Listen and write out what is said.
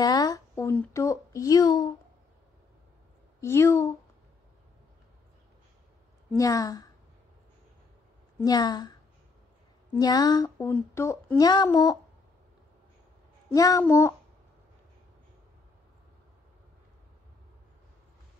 Ya untuk U. U. Nya. Nya. Nya untuk nyamuk. Nyamuk.